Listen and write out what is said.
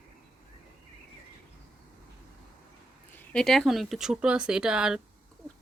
এটা এখন একটু ছোট আছে, এটা আর।